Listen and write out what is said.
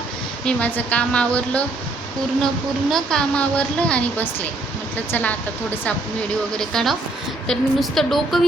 मी माझं काम आवरलं, पूर्ण पूर्ण काम आवरलं आणि बसले. म्हटलं चला आता थोडंसं आपण व्हिडिओ वगैरे काढावं. तर मी नुसतं डोकं.